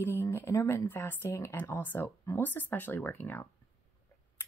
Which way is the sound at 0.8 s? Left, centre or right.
Left.